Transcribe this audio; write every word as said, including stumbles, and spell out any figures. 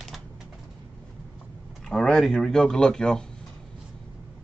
Alrighty, here we go. Good luck, y'all.